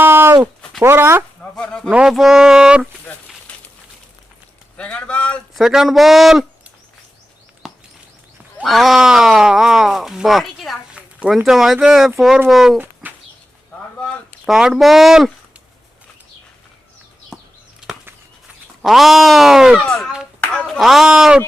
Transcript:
ఫోరా? No four. Second ball. Second ball. బా, కొంచెం అయితే ఫోర్ పోవు. Third ball. Out, out.